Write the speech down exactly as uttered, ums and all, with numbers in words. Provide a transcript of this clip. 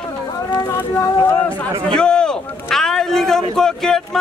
यो oil निगमको गेटमा।